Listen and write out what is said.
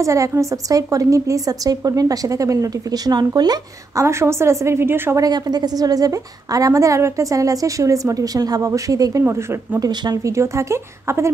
যারা এখনও সাবস্ক্রাইব করেননি প্লিজ সাবস্ক্রাইব করবেন, পাশে থাকা bell notification on করলে আমার সমস্ত রেসিপির ভিডিও সবার আগে আপনাদের কাছে চলে যাবে। আর আমাদের আরও একটা চ্যানেল আছে শিউলিস মোটিভেশনাল হাব, অবশ্যই দেখবেন, মোটিভেশনাল ভিডিও থাকে আপনাদের।